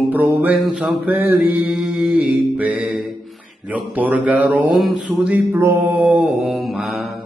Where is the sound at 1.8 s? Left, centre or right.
Right.